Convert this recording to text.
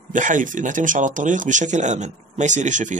بحيث إنها تمشي على الطريق بشكل آمن، ما يصير إشي فيها.